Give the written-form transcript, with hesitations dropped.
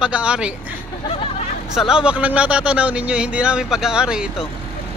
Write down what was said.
Pag-aari. Sa lawak ng natatanaw ninyo, hindi namin pag-aari ito.